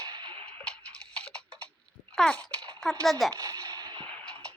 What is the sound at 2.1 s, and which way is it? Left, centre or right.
Babbling, centre.